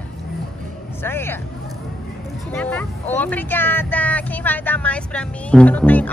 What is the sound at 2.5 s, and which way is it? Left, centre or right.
Speech, centre.